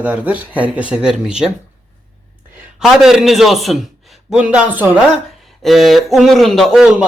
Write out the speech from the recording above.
Kadardır. Herkese vermeyeceğim. Haberiniz olsun. Bundan sonra umurunda olma.